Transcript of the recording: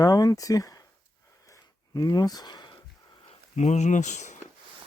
Галявинці. Ну, можна.